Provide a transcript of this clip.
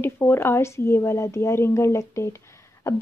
24 hours ये वाला दिया रिंगर लैक्टेट। अब।